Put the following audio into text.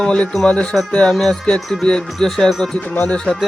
মল্লিক। তোমাদের সাথে আমি আজকে একটি ভিডিও শেয়ার করছি তোমাদের সাথে।